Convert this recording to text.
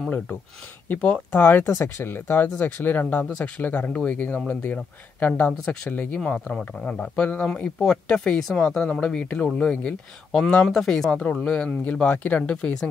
നമ്മൾ ഇട്ടു. ഇപ്പോൾ താഴത്തെ സെക്ഷനിൽ രണ്ടാമത്തെ സെക്ഷനിൽ കറണ്ട് പോയി കഴിഞ്ഞാൽ നമ്മൾ എന്ത് ചെയ്യണം? രണ്ടാമത്തെ സെക്ഷനിലേക്ക് മാത്രം ഇടണം. കണ്ടോ, ഇപ്പോൾ ഒറ്റ ഫേസ് മാത്രമേ നമ്മുടെ വീട്ടിലുള്ളൂ എങ്കിൽ, ഒന്നാമത്തെ ഫേസ് മാത്രമേ ഉള്ളൂ എങ്കിൽ ബാക്കി രണ്ട് ഫേസും.